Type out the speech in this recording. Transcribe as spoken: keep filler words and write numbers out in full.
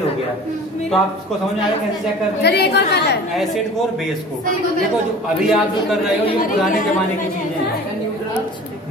हो गया। तो आप इसको समझ में आया कैसे चेक करते हैं? सर एक और कलर। एसिड को और बेस को। देखो जो अभी आप जो कर रहे हो ये पुराने जमाने की चीजें हैं।